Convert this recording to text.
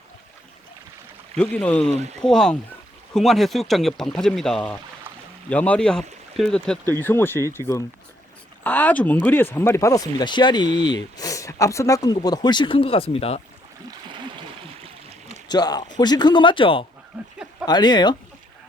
여기는 포항 흥환 해수욕장 옆 방파제입니다. 야마리아 필드 테스트 이승호 씨 지금 아주 먼 거리에서 한 마리 받았습니다. 씨알이 앞서 낚은 것보다 훨씬 큰 것 같습니다. 자, 훨씬 큰 거 맞죠? 아니에요?